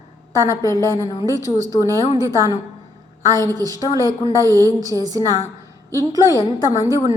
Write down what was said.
తన పెళ్ళైన నుండి చూస్తూనే ఉంది తాను. ఆయనకి ఇష్టం లేకుండా ఏం చేసినా ఇంట్లో ఎంతమంది ఉన్నా.